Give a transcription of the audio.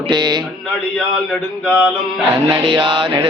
தன்னடியால் நெடுங்காலம். தன்னடியார்.